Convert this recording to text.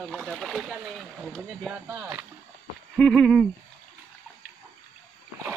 Nggak dapet ikan nih, bukunya di atas.